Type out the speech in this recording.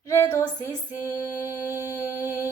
Re, do, si, si.